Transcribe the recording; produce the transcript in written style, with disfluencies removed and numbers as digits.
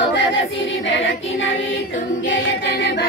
ಲೋಕದ ಸಿರಿ ಬೆಳಕಿನಲ್ಲಿ ತುಂಗೆಯ ತೆನೆ.